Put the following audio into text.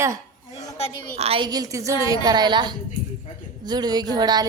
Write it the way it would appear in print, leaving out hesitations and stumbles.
आई गेलती जुडवी करायला, जुडवी घेऊन आली.